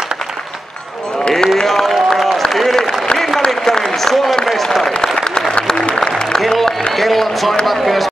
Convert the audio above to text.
Ja upeasti yli Minna Nikkanen, Suomen mestari. Kellot soivat myös.